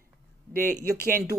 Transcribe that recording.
You can do